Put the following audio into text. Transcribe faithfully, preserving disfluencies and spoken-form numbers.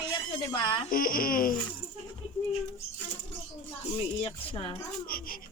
Umiiyak siya, di ba? Mm-mm. Umiiyak siya.